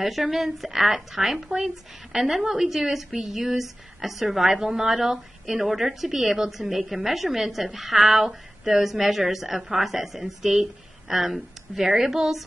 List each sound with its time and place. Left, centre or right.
0.0 s a woman's voice: centre